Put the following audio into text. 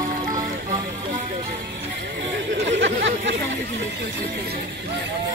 For some reason, this was.